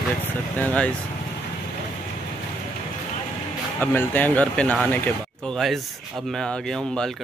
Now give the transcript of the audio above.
देख सकते हैं गाइस। अब मिलते हैं घर पे नहाने के बाद। तो गाइस अब मैं आ गया हूँ बाल।